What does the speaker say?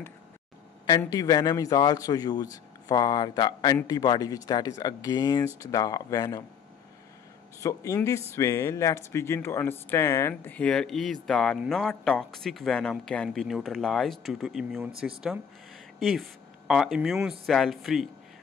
Antivenom is also used for the antibody which that is against the venom. So in this way, let's begin to understand here is the not toxic venom can be neutralized due to immune system if our immune cell free.